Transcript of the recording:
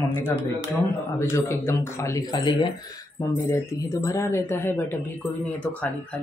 Mummy का bedroom अभी जो कि एकदम खाली खाली है। मम्मी रहती है तो भरा रहता है, बट अभी कोई नहीं है तो खाली खाली।